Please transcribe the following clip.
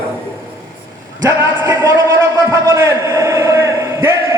যারা আজকে বড় বড় কথা বলেন, দেশ।